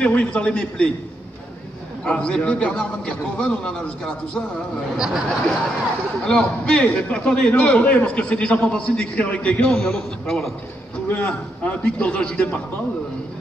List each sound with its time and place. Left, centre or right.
0.0 s a man's voice: centre
2.0 s a man's voice: centre
4.9 s speech: centre
6.2 s a man's voice: centre
9.7 s a man's voice: centre
11.1 s a man's voice: centre